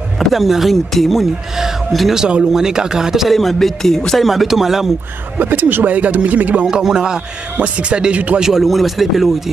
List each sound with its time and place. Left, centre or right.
0.3 s speech: centre
2.1 s a man's voice: centre
3.3 s speech: centre
4.3 s a man's voice: centre
5.4 s speech: right
5.9 s speech: right
6.6 s a man's voice: centre
7.5 s speech: right
8.4 s speech: centre